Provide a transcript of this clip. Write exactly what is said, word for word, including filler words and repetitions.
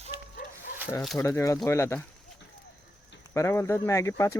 तर थोड्याच वेळात होईल आता. बरं बोलतात मॅगी पाच.